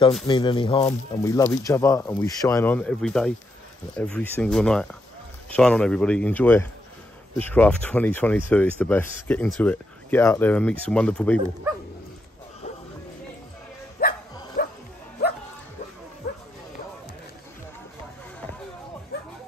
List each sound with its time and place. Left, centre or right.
0.3 s speech: centre
14.0 s bow-wow: left
14.6 s music: left